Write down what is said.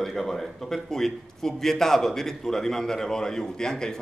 di Caporetto, per cui fu vietato addirittura di mandare loro aiuti anche ai